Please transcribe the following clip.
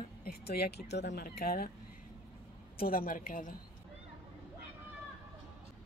Estoy aquí toda marcada, toda marcada.